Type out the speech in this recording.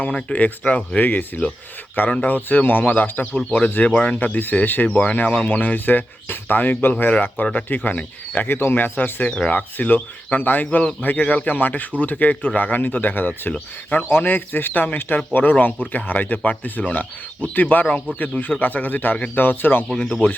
মনে একটু এক্সট্রা হয়ে গেছিল। কারণটা হচ্ছে মোহাম্মদ আশরাফুল পরে যে বয়ানটা দিছে সেই বয়ানে আমার মনে হয়েছে তামিম ইকবাল ভাইয়ের রাগ করাটা ঠিক হয় নাই। একই তো ম্যাচ আসছে, রাগ ছিল, কারণ তামিম ইকবাল ভাইকে কালকে মাঠে শুরু থেকে একটু রাগান্বিত দেখা যাচ্ছিল, কারণ অনেক চেষ্টা মেষ্টার পরেও রংপুরকে হারাইতে পারতেছিল না। প্রতিবার রংপুরকে 200-র কাছাকাছি টার্গেট দেওয়া হচ্ছে, রংপুর কিন্তু বরিশাল।